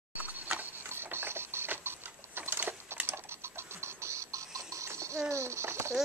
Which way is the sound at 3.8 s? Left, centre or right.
Right.